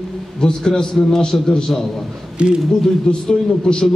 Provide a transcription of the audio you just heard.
Воскресне наша держава і будуть достойно пошановані.